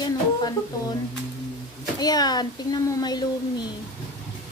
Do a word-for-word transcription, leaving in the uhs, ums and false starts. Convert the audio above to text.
Yan o, kanton. Ayan, tingnan mo, may lumi.